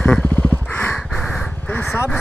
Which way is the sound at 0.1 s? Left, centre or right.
Centre.